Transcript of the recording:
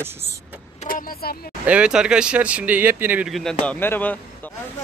Görüşürüz. Evet arkadaşlar, şimdi yepyeni bir günden daha merhaba.